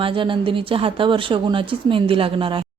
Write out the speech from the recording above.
माझ्या नंदिनीच्या हातावर शगुनाचीच मेहंदी लागणार आहे.